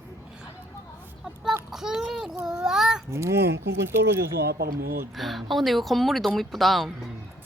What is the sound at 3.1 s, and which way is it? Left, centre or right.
Speech, right.